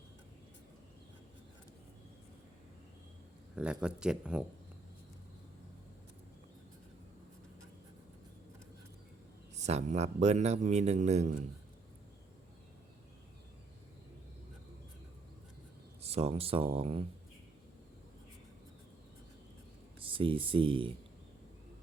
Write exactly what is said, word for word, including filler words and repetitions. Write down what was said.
และก็เจ็ดหก สำหรับเบิ้ลนะครับมีหนึ่งหนึ่ง สองสอง สี่สี่